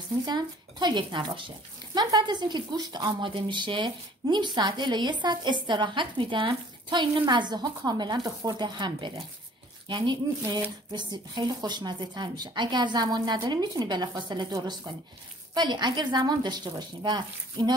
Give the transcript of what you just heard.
می‌دم تا یک نواخت شه. من بعد از اینکه گوشت آماده می‌شه نیم ساعت الی یه ساعت استراحت می‌دم تا این مزه ها کاملا به خورد هم بره، یعنی خیلی خوشمزه تر می‌شه. اگر زمان نداری می‌تونی بلافاصله درست کنی، ولی اگر زمان داشته باشین و اینا.